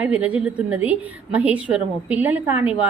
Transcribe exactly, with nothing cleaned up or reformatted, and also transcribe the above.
విరజిల్లుతున్నది మహేశ్వరము. పిల్లలు కాని వారు.